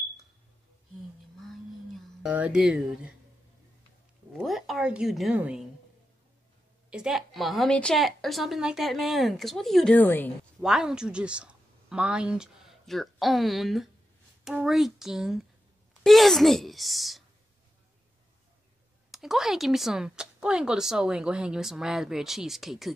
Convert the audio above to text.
Dude, what are you doing? Is that Muhammad chat or something like that, man? Because what are you doing? Why don't you just mind your own freaking business? And go ahead and give me some, go ahead and go to Subway and go ahead and give me some raspberry cheesecake cookies.